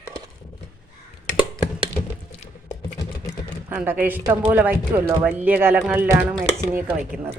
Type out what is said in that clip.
പണ്ടൊക്കെ ഇഷ്ടം പോലെ വയ്ക്കുമല്ലോ, വലിയ കലങ്ങളിലാണ് മരിച്ചിനിയൊക്കെ വയ്ക്കുന്നത്.